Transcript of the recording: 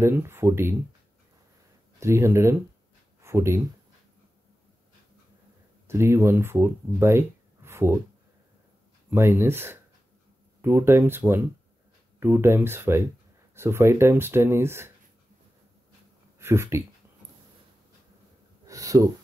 314, 314, 314 by 4 minus 2 times 1, 2 times 5. So 5 times 10 is 50. So